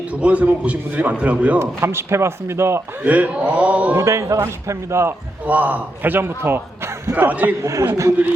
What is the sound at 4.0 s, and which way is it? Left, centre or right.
A man's voice, right.